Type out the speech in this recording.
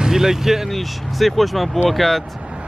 دیلەگیانیش قسەی خۆشمان بۆ ئەکات.